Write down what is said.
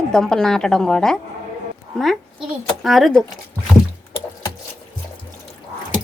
దుంపలు నాటడం కూడా. ఇది అరుదు.